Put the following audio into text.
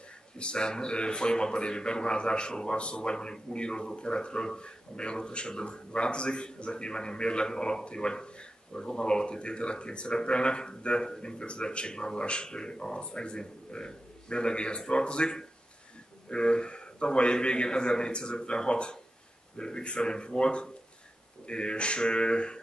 Hiszen folyamatban lévő beruházásról van szó, vagy mondjuk újírozó keretről, amely adott esetben változik. Ezek nyilván ilyen mérleg alatti vagy vonal alatti tételekként szerepelnek, de mint kötelezettségvállalás az Exim mérlegéhez tartozik. Tavaly év végén 1456 ügyfelünk volt, és